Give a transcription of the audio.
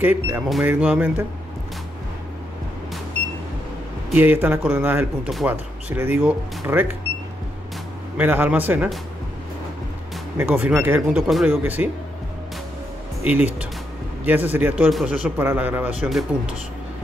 Le damos medir nuevamente. Y ahí están las coordenadas del punto 4. Si le digo rec, me las almacena. Me confirma que es el punto 4, le digo que sí. Y listo. Ya ese sería todo el proceso para la grabación de puntos.